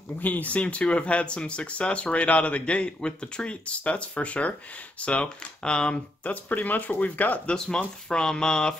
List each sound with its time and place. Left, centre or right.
0.2 s speech: left
6.3 s speech: left
7.4 s speech: centre